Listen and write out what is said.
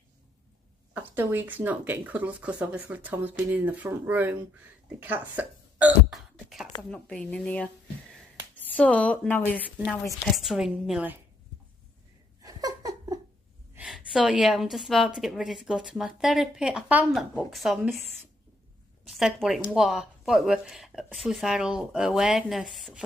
After weeks not getting cuddles, because obviously Tom's been in the front room, the cats have not been in here. So now he's pestering Millie. So yeah, I'm just about to get ready to go to my therapy. I found that book, so I missaid what it was. What it were, suicidal awareness for